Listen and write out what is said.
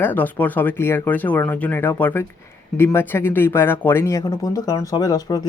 10 পর সবে ক্লিয়ার করেছে, ওড়ানোর জন্য এটাও পারফেক্ট। ডিম বাচ্চা কিন্তু এই পায়রা করেনি এখনও পর্যন্ত, কারণ সবে 10 পর।